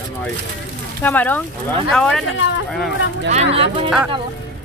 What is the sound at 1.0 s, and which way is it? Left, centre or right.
Speech, centre.